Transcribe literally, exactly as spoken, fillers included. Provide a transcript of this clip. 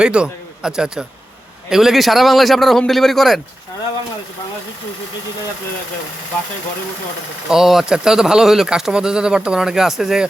এই তো। আচ্ছা আচ্ছা, এগুলো কি সারা বাংলাদেশে আপনারা হোম ডেলিভারি করেন? সারা বাংলাদেশে, বাংলাদেশের চৌষট্টি জেলায় আপনারা বাসায় ঘরে বসে অর্ডার করতে। ও আচ্ছা, তাহলে তো ভালো হইলো। কাস্টমারদের জন্য বর্তমানে অনেকে আছে যে।